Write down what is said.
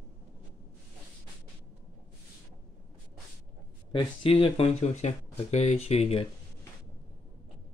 Почти закончился, пока еще идет.